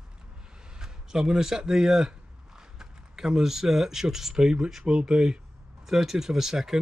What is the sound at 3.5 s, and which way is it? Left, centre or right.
Speech, centre.